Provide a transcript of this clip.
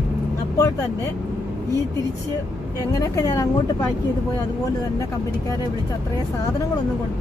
അപ്പോൾ തന്നെ ഈ തിരിച്ച് എങ്ങനെയൊക്കെ ഞാൻ അങ്ങോട്ട് പാക്ക് ചെയ്ത് പോയി അതുപോലെ തന്നെ കമ്പനിക്കാരെ വിളിച്ച് അത്രയും സാധനങ്ങളൊന്നും.